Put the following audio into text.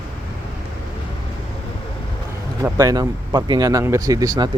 Hanap tayo ng parkingan ng Mercedes natin.